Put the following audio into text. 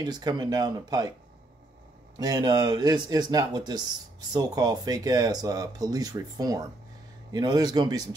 Coming down the pipe. And it's not with this so-called fake ass police reform. You know, there's going to be some